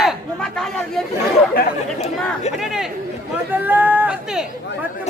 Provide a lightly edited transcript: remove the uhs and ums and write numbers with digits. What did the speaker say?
உமா தாயா எட்டுமா? அடடே. முதல்ல 10. 10.